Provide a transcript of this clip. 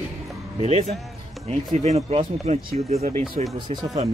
Beleza? A gente se vê no próximo plantio. Deus abençoe você e sua família.